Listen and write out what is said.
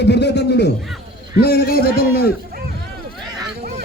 చూడు, ఇంకా వెనకాల జతలు ఉన్నాయి.